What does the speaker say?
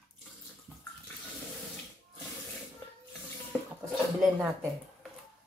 Tapos, i-blend natin.